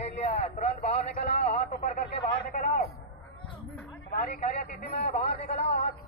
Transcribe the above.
लिया है, तुरंत बाहर निकल आओ, हाथ ऊपर करके बाहर निकल आओ। तुम्हारी खैरियत इसी में, बाहर निकल आओ, हाथ।